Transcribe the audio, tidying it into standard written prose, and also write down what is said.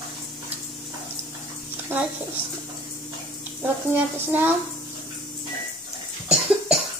I taste it. Looking at this now.